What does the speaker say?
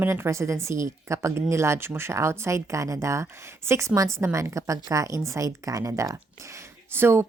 Residency kapag nilodge mo siya outside Canada, 6 months naman kapag ka inside Canada. So,